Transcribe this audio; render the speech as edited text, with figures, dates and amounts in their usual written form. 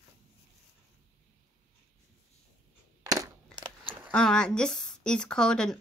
Alright, this is called an